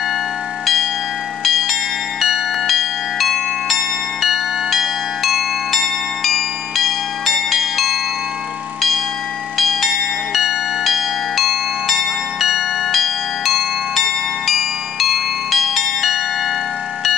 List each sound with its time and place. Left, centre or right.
1.4 s bell: centre
9.6 s bell: centre